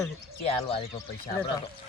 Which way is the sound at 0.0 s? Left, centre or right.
Centre.